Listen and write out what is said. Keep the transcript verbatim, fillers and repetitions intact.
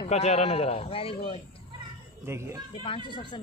का चेहरा नजर आएगा। Very good. देखिए। दीपांशु सबसे।